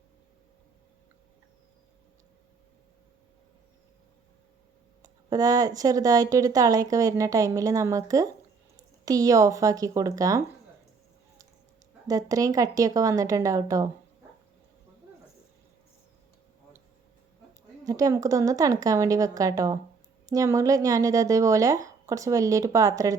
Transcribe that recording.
അപ്പോൾ ഇതാ ചെറുതായിട്ടൊരു തളയൊക്കെ വരുന്ന ടൈമിൽ നമുക്ക് തീ ഓഫാക്കി കൊടുക്കാം. ഇതത്രയും കട്ടിയൊക്കെ വന്നിട്ടുണ്ടാവും കേട്ടോ. എന്നിട്ട് നമുക്കിതൊന്ന് തണുക്കാൻ വേണ്ടി വെക്കാം കേട്ടോ. ഞാനിത് അതുപോലെ കുറച്ച് വലിയൊരു പാത്രം.